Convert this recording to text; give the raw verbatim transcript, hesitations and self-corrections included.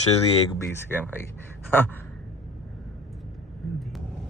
एक बीस के भाई।